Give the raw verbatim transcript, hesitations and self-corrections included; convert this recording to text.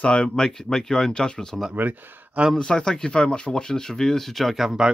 So make, make your own judgments on that, really. Um, so thank you very much for watching this review. This is Joe Gavin Barry.